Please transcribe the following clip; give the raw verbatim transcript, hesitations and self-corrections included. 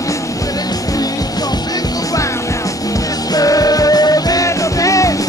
Some big around now. Mister Mister.